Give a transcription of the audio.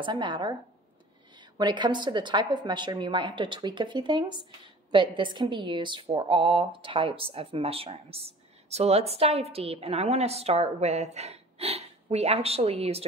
Doesn't matter. When it comes to the type of mushroom, you might have to tweak a few things, but this can be used for all types of mushrooms. So let's dive deep, and I want to start with, we actually used a